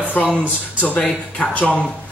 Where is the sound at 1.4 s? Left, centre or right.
Left.